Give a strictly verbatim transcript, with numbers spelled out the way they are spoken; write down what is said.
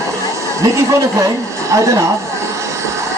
Nicky van der Veen uit Den Haag.